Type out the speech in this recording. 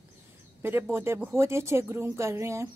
मेरे पौधे बहुत ही अच्छे ग्रूम कर रहे हैं।